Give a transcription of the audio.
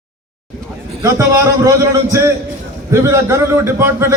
గత వారం రోజుల నుంచి వివిధ గనులు డిపార్ట్మెంట్.